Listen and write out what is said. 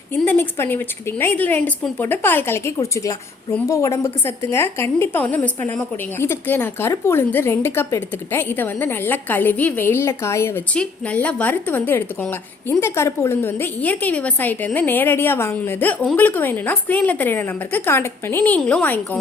இந்த மிக்ஸ் பண்ணி வச்சுக்கிட்டிங்கன்னா இதில் 2 ஸ்பூன் போட்டு பால் கலக்கி குடிச்சிக்கலாம். ரொம்ப உடம்புக்கு சத்துங்க, கண்டிப்பாக வந்து மிஸ் பண்ணாமல் குடிங்க. இதுக்கு நான் கருப்பு உளுந்து 2 கப் எடுத்துக்கிட்டேன். இதை வந்து நல்லா கழுவி வெயிலில் காய வச்சு நல்லா வறுத்து வந்து எடுத்துக்கோங்க. இந்த கருப்பு உளுந்து வந்து இயற்கை விவசாயிட்ட இருந்து நேரடியாக வாங்கினது. உங்களுக்கு வேணும்னா ஸ்க்ரீனில் தெரியிற நம்பருக்கு கான்டாக்ட் பண்ணி நீங்களும் வாங்கிக்கோங்க.